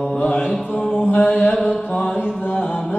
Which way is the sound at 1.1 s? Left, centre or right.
Left.